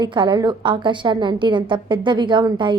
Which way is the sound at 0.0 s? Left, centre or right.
Centre.